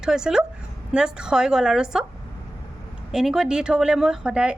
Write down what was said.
থৈছিলোঁ, জাষ্ট হৈ গ'ল আৰু চব এনেকৈ দি থ'বলৈ মই সদায়।